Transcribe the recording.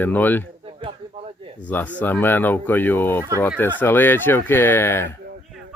0 за Семеновкою проти Селичівки.